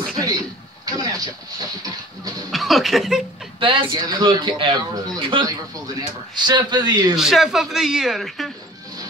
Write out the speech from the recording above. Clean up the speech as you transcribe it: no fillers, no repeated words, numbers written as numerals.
City, coming at you. Okay. Together, Best cook ever. Powerful and flavorful than ever. Chef of the year. Chef of the year.